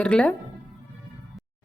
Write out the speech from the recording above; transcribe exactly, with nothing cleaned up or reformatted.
தெரியல.